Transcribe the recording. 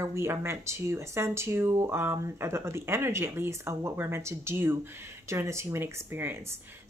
We are meant to ascend to, or the energy at least of what we're meant to do during this human experience.